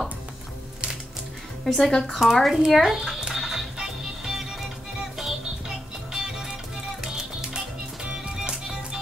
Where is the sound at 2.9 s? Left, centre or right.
Centre.